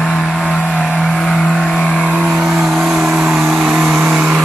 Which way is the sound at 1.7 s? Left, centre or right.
Left.